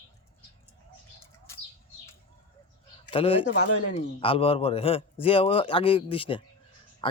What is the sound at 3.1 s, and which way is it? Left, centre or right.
A man's voice, centre.